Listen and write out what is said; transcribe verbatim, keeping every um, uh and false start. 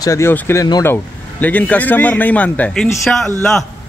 अच्छा दिया उसके लिए नो डाउट, लेकिन कस्टमर नहीं मानता है। इंशाअल्लाह।